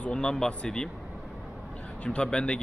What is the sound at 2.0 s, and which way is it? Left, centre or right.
Speech, centre.